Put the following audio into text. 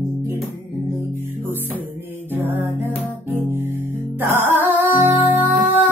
मुमकिन नहीं हुस्न जाना के।